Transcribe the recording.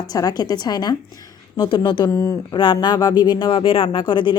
বাচ্চারা খেতে চায় না। নতুন নতুন রান্না বা বিভিন্নভাবে রান্না করে দিলে।